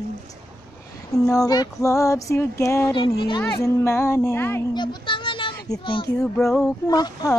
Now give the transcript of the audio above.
In all the clubs you get and using my name. You think you broke my heart.